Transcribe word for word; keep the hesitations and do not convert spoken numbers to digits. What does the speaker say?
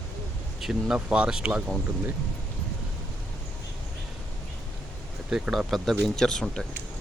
చిన్న ఫారెస్ట్ లాగా ఉంటుంది. అయితే ఇక్కడ పెద్ద వెంచర్స్ ఉంటాయి.